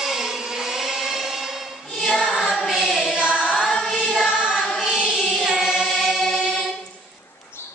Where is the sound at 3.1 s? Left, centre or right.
Right.